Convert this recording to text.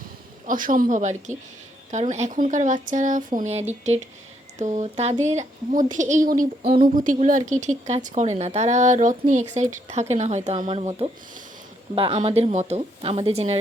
অসম্ভব আর কি। কারণ এখনকার বাচ্চারা ফোনে অ্যাডিক্টেড, তো তাদের মধ্যে এই অনুভূতিগুলো আর কি ঠিক কাজ করে না। তারা রথ নিয়ে এক্সাইটেড থাকে না হয়তো আমার মতো বা আমাদের মতো, আমাদের।